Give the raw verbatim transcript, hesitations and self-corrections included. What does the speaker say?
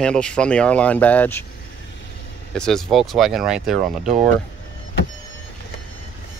Handles from the R-Line badge. It says Volkswagen right there on the door.